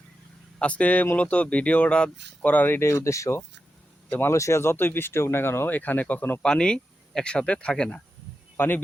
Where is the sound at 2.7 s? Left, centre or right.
Left.